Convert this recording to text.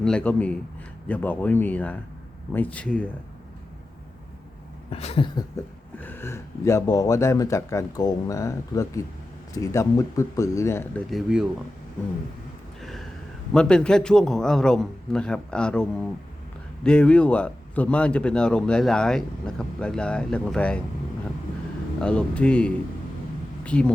อะไรก็มี อย่าบอกว่าไม่มีนะ ไม่เชื่อ อย่าบอกว่าได้มาจากการโกงนะ ธุรกิจสีดำมืดปื้ดปือเนี่ย The Devil มันเป็นแค่ช่วงของอารมณ์นะครับ อารมณ์ Devil อ่ะส่วนมากจะเป็นอารมณ์ร้ายๆนะครับร้ายๆแรงๆนะครับ อารมณ์ที่ ขี้โม